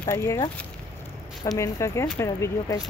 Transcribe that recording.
बताइएगा कमेंट करके मेरा वीडियो कैसा।